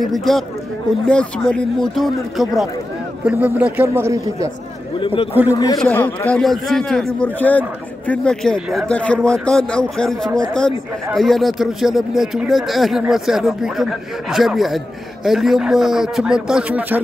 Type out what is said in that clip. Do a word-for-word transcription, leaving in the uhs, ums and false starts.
المغربية والناس مال المدن الكبرى في المملكة المغربية. كل مشاهد قناة زيتون المرجان في المكان داخل الوطن أو خارج الوطن، أيانات رجال بنات ولاد، أهلا وسهلا بكم جميعا. اليوم ثمانية عشر شهر.